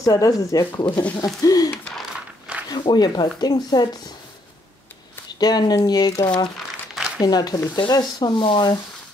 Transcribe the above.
Das ist ja cool. Oh, hier ein paar Dingsets. Sternenjäger. Hier natürlich der Rest von Mall.